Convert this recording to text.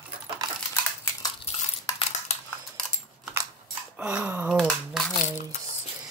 Oh, nice.